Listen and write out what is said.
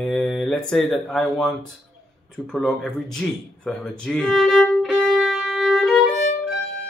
Let's say that I want to prolong every G. So I have a G.